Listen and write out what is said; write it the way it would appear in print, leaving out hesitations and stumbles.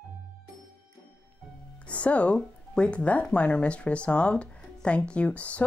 So, with that minor mystery solved, thank you so